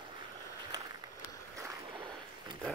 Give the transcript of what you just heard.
And